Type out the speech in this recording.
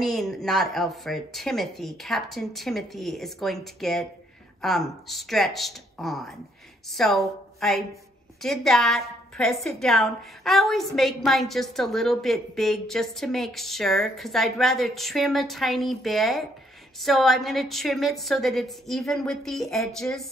Mean, not Alfred, Timothy, Captain Timothy is going to get stretched on. So I did that, press it down. I always make mine just a little bit big just to make sure, because I'd rather trim a tiny bit. So I'm gonna trim it so that it's even with the edges.